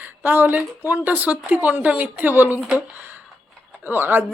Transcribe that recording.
তাহলে কোনটা সত্যি কোনটা মিথ্যে বলুন তো?